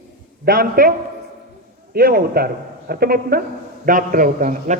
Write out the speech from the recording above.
దాంతో ఏమవుతారు? అర్థమవుతుందా? డాక్టర్ అవుతాను.